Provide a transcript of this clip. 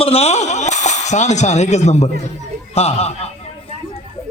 ना? छान छान, एकच नंबर. हा.